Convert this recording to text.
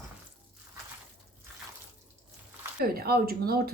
Şöyle avucumun ortasına.